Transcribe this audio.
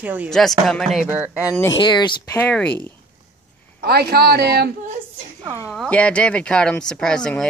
Kill you. Jessica, my neighbor, and here's Perry. I caught him. Aww. Yeah, David caught him, surprisingly.